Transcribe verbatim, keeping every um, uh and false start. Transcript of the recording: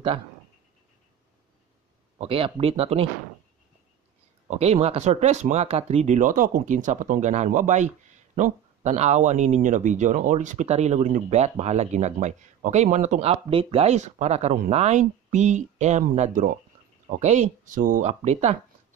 Ta. Okay, update na to ni. Okay, mga ka-Swertres, mga ka three D Lotto, kung kinsa pa tong ganahan mo abay, no? Tan-awa ni ninyo na video, no? Or respetari lang ninyo bet, bahala ginagmay. Okay, mo na tong update guys para karong nine P M na draw. Okay, so update ta.